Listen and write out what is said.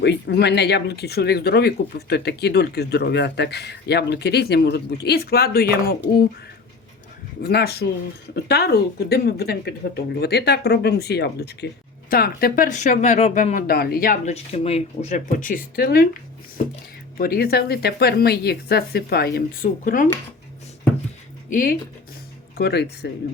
У мене яблуки чоловік здорові купив, то такі дольки здорові, а так яблуки різні можуть бути. І складуємо в нашу тару, куди ми будемо підготовлювати. І так робимо всі яблучки. Так, тепер що ми робимо далі? Яблучки ми вже почистили, порізали. Тепер ми їх засипаємо цукром і корицею.